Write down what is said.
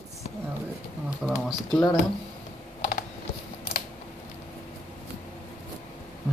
A ver, una forma más clara.